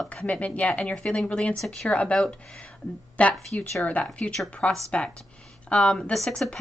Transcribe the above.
Commitment yet, and you're feeling really insecure about that future prospect. The Six of